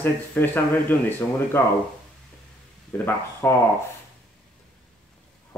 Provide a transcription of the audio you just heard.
I said, it's the first time I've ever done this, so I'm going to go with about half.